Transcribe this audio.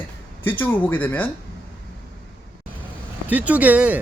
뒤쪽으로 보게 되면 뒤쪽에